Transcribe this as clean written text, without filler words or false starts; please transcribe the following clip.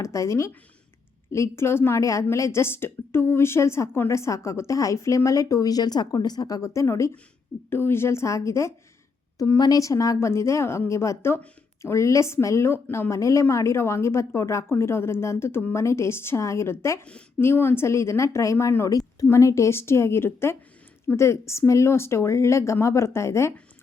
ಮಾಡ್ತಾಯಿದ್ದೀನಿ. Lid close ಮಾಡಿ ಆದಮೇಲೆ ಜಸ್ಟ್ 2 ವಿಷಲ್ಸ್ ಹಾಕ್ಕೊಂಡ್ರೆ ಸಾಕಾಗುತ್ತೆ. ಹೈ ಫ್ಲೇಮಲ್ಲೇ 2 ವಿಷಲ್ಸ್ ಹಾಕ್ಕೊಂಡ್ರೆ ಸಾಕಾಗುತ್ತೆ. ನೋಡಿ, 2 ವಿಷಲ್ಸ್ ಆಗಿದೆ. ತುಂಬಾ ಚೆನ್ನಾಗಿ ಬಂದಿದೆ ವಾಂಗಿಬಾತು. ಒಳ್ಳೆ ಸ್ಮೆಲ್ಲು. ನಾವು ಮನೆಯಲ್ಲೇ ಮಾಡಿರೋ ವಾಂಗಿಬಾತ್ ಪೌಡ್ರ್ ಹಾಕ್ಕೊಂಡಿರೋದ್ರಿಂದ ಅಂತೂ ತುಂಬಾ ಟೇಸ್ಟ್ ಚೆನ್ನಾಗಿರುತ್ತೆ. ನೀವು ಒಂದ್ಸಲ ಇದನ್ನು ಟ್ರೈ ಮಾಡಿ ನೋಡಿ, ತುಂಬಾ ಟೇಸ್ಟಿಯಾಗಿರುತ್ತೆ. ಮತ್ತು ಸ್ಮೆಲ್ಲು ಅಷ್ಟೇ ಒಳ್ಳೆ ಘಮ ಬರ್ತಾಯಿದೆ.